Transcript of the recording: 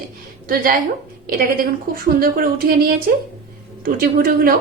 তো যাই হোক, এটাকে দেখুন খুব সুন্দর করে উঠিয়ে নিয়েছি। টুটি ফুটিগুলো।